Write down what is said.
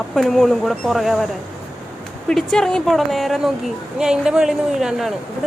അപ്പനും മോളും കൂടെ പുറകെ വരാൻ. പിടിച്ചിറങ്ങിപ്പോടാ നേരെ നോക്കി. ഇനി അതിന്റെ മേളിൽ നിന്ന് വീഴാണ്ടാണ്. ഇവിടെ.